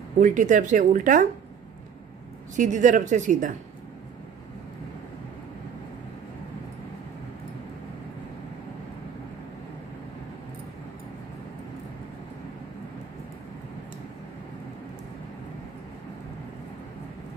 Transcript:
उल्टी तरफ से उल्टा, सीधी तरफ से सीधा।